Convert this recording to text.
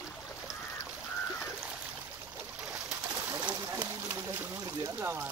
ನೋಡಿದ್ಯಾ?